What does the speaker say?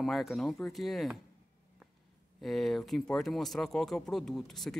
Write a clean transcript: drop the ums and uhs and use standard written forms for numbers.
Marca não, porque o que importa é mostrar qual que é o produto. Isso aqui.